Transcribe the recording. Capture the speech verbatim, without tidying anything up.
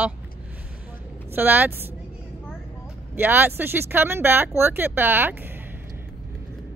So that's, yeah, so she's coming back, work it back.